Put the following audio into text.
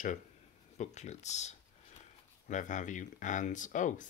Booklets, whatever have you. And oh,